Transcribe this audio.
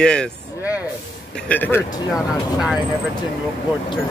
Yes. Yes. Pretty and a shine, everything look good to